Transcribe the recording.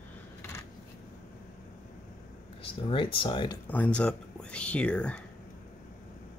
Because the right side lines up with here.